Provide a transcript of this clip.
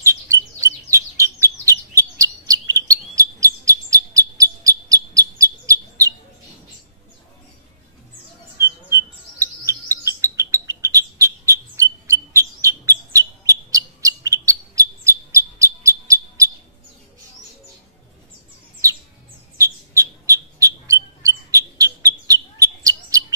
(no speech)